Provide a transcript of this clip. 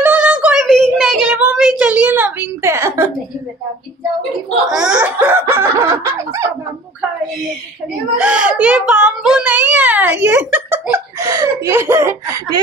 ना कोई भीगने के लिए मम्मी चलिए ना भीगते हैं। नहीं बेटा, भीग जाऊंगी तो। इसका बाम्बू खा ये बाम्बू नहीं है, ये।